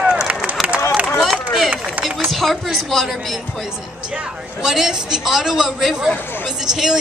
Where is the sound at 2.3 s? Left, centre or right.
Centre.